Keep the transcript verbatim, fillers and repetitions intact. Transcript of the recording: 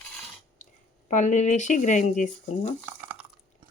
పల్లీలు వేసి గ్రైండ్ చేసుకుందాం.